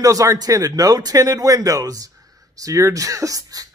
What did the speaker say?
Windows aren't tinted. No tinted windows. So you're just